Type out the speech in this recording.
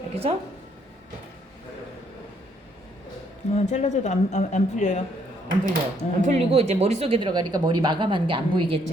그래서 잘라줘도 안 풀려요. 안 풀려. 안 풀리고 이제 머릿속에 들어가니까 머리 마감한 게 안 보이겠죠.